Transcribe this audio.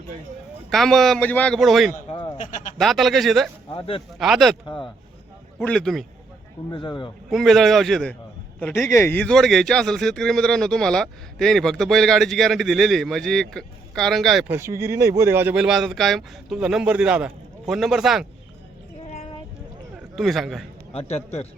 काम म्हणजे मागं पुढं होईन. दाताला कशी येतं? आदत. आदत. हा. कुठले तुम्ही? कुंभे जळगाव. कुंभे जळगावचे येते. तर ठीक आहे, ही जोड घ्यायची असेल शेतकरी मित्रांनो तुम्हाला, त्यांनी फक्त बैलगाडीची गॅरंटी दिलेली आहे. म्हणजे कारण काय, फसवीगिरी नाही बोधेगावच्या बैल बाजारात कायम. तुमचा नंबर दे दादा, फोन नंबर सांग. तुम्ही सांगा. 78.